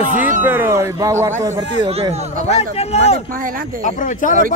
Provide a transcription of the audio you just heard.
Sí, pero ¿va a jugar todo el partido o qué? Más adelante. Aprovecharlo.